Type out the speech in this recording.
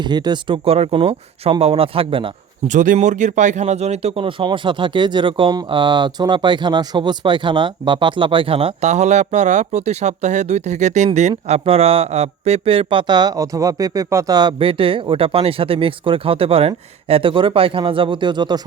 Heat stroke করার কোনো সম্ভাবনা থাকবে না। যদি মুরগির পায়খানাজনিত কোনো সমস্যা থাকে, যেরকম চোনা পায়খানা, সবুজ পায়খানা বা পাতলা পায়খানা, তাহলে আপনারা প্রতি সপ্তাহে 2 থেকে 3 দিন আপনারা পেঁপের পাতা অথবা পেঁপে পাতা বেটে ওটা পানির সাথে মিক্স করে খাওয়াতে পারেন। এতে করে পায়খানা যাবতীয় যত